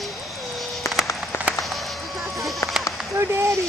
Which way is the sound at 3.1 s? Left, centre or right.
Right.